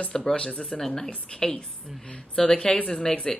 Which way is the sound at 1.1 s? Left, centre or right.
Left.